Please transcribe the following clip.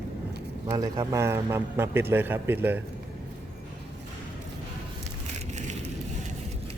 มาเลยครับมาปิดเลยครับ ปิดเลย